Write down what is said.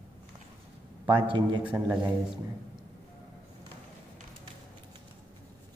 5 injection लगाए इसमें।